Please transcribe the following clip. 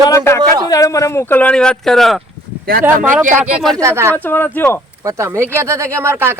મારા કાકા જોડે મને મોકલવાની વાત કરે. ત્યાં તમે ક્યાં મારો કાકો મરી ક્યાં કરતા હતા? 5 વર્ષ થયો. પણ તમે કહેતા હતા કે મારા કાકા.